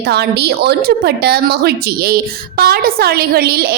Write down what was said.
தாண்டி ஒன்றுபட்ட மகிழ்ச்சியை பாடசாலைகளில்.